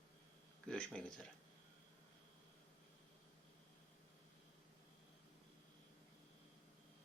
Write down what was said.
Görüşmek üzere.